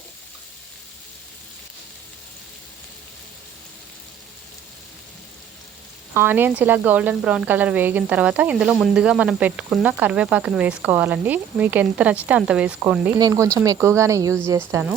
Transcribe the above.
Onions ఇలా golden brown colour వేగిన తర్వాత ఇందులో ముందుగా మనం పెట్టుకున్న కరివేపాకును వేసుకోవాలండి. మీకు ఎంత నచ్చితే అంత వేసుకోండి, నేను కొంచెం ఎక్కువగానే యూజ్ చేస్తాను.